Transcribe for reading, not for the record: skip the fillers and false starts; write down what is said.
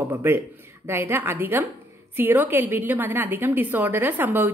Probable. അതായത് അധികം 0 കെൽവിനിലും അതിനധികം disorder.